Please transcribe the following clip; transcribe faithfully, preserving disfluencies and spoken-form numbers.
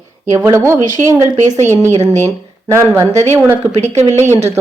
எவ்வளவோ விஷயங்கள் பேச எண்ணியிருந்தேன். நான் வந்ததே உனக்கு பிடிக்கவில்லை என்று.